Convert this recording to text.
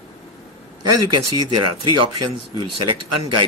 As you can see, there are three options. We will select unguided.